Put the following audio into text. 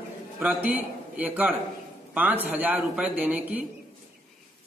प्रति एकड़ 5,000 रुपए देने की।